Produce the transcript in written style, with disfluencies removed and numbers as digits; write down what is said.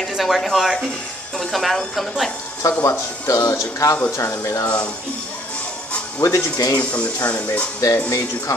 And working hard, and we come out and we come to play. Talk about the Chicago tournament. What did you gain from the tournament that made you come